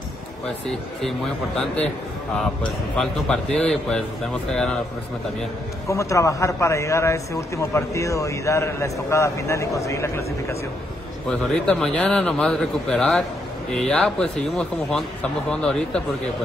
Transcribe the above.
Pues sí, muy importante. Pues falta un partido y pues tenemos que ganar la próxima también. ¿Cómo trabajar para llegar a ese último partido y dar la estocada final y conseguir la clasificación? Pues ahorita, mañana nomás recuperar y ya pues seguimos como estamos jugando ahorita porque pues.